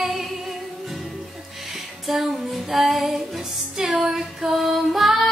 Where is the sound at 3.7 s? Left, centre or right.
Centre.